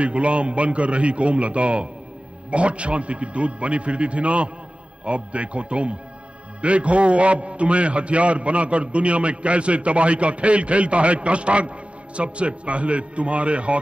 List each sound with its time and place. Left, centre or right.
0.0 s a man's voice: right